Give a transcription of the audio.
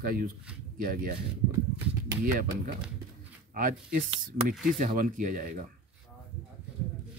का यूज़ किया गया है। ये अपन का आज इस मिट्टी से हवन किया जाएगा।